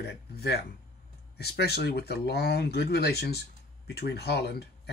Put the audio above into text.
At them, especially with the long good relations between Holland.